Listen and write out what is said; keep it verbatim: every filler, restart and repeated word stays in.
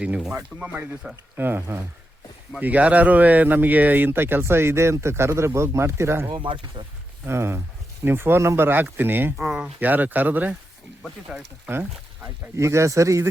ನೀವು? ತುಂಬಾ ಮಾಡಿದ್ವಿ ಸರ್. ಹಾಂ ಹಾಂ ಈಗ ಯಾರು ನಮಗೆ ಇಂಥ ಕೆಲಸ ಇದೆ ಅಂತ ಕರೆದ್ರೆ ಹೋಗಿ ಮಾಡ್ತೀರಾ? ಓ, ಮಾಡ್ತೀವಿ ಸರ್. ಹಾಂ, ನಿಮ್ಮ ಫೋನ್ ನಂಬರ್ ಹಾಕ್ತೀನಿ. ಹಾಂ. ಯಾರು ಕರೆದ್ರೆ ಬರ್ತೀವಿ ಸರ್, ಆಯ್ತು ಸರ್. ಹಾಂ. ಆಯ್ತು ಆಯ್ತು. ಈಗ ಸರಿ ಇದು.